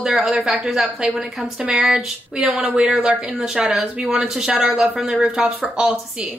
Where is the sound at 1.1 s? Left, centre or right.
Right.